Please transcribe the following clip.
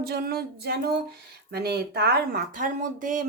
জন্য যেন মানে তার মাথার মধ্যে।